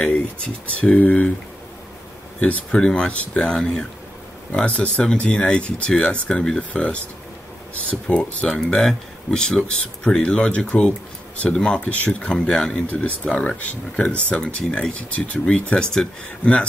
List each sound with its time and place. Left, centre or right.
0.7 s speech: left
2.4 s speech: left
8.1 s speech: centre